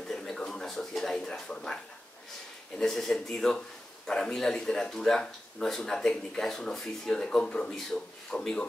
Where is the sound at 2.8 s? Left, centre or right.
Centre.